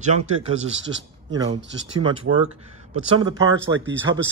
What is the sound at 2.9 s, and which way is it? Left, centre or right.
Speech, centre.